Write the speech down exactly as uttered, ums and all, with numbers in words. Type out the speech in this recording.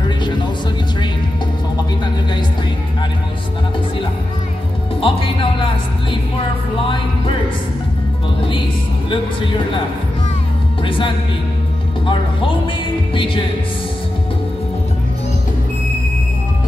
And also the train. So makita nyo guys, trained animals na lang sila. Okay, now lastly, for flying birds, please look to your left. Presenting our homing pigeons.